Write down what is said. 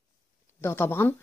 ده طبعا.